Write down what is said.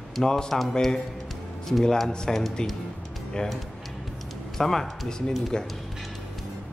0 sampai 9 cm ya. Sama di sini juga.